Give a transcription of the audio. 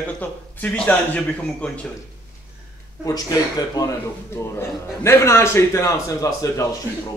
Jako to přivítání, že bychom ukončili. Počkejte, pane doktore, nevnášejte nám sem zase další problém.